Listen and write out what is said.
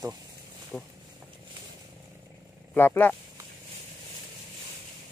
Ito. Ito. Plapla.